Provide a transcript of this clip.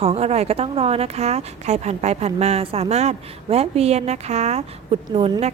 ของอร่อยก็ต้องรอนะคะ ใครผ่านไปผ่านมาสามารถแวะเวียนนะคะ อุดหนุนนะ